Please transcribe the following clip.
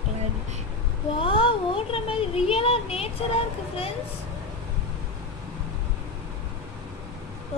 வா, ஓடுற மாதிரி ரியலாக நேச்சராக இருக்குது ஃப்ரெண்ட்ஸ்.